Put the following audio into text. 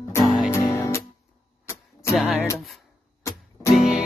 I am tired of being.